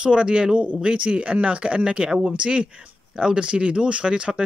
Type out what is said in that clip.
الصورة ديالو وبغيتي كأنك عومتيه أو درتي ليه دوش، غادي تحطي.